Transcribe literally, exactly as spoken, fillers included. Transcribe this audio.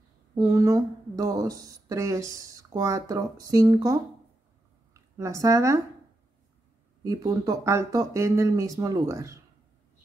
uno, dos, tres, cuatro, cinco, lazada y punto alto en el mismo lugar.